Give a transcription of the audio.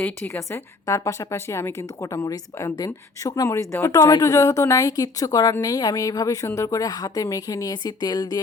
ঠিক আছে। তার পাশাপাশি আমি কিন্তু কোটা মরিচ দেন শুকনা মরিচ দেওয়ার। টমেটো যেহেতু নাই, কিচ্ছু করার নেই, আমি এইভাবে সুন্দর করে হাতে মেখে নিয়েছি তেল দিয়ে।